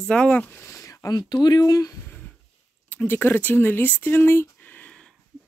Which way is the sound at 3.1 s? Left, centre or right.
Left.